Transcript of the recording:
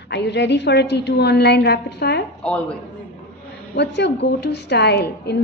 Are you ready for a T2 Online rapid fire? Always. What's your go-to style in